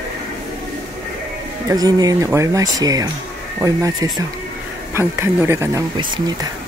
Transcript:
여기는 월마트예요. 월마트에서 방탄 노래가 나오고 있습니다.